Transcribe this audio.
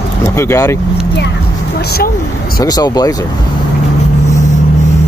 The Bugatti? Yeah. What's show me? Look at this old Blazer.